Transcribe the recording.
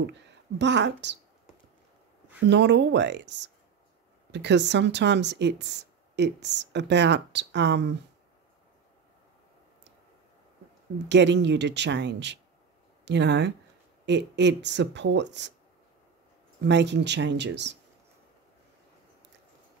But not always, because sometimes it's about getting you to change. You know, it supports making changes.